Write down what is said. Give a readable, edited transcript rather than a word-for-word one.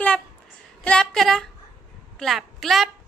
Clap clap करा, clap clap.